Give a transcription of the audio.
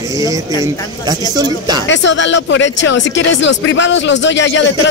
A ti solita. Eso dalo por hecho. Si quieres los privados los doy allá detrás.